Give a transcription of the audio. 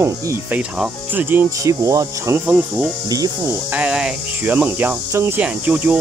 亦非常。至今齐国成风俗，离妇哀哀学孟姜。争献啾啾。